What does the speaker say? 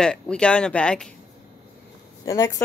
We got in a bag. The next